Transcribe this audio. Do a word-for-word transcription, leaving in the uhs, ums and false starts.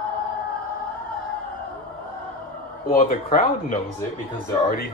Well, the crowd knows it because they're already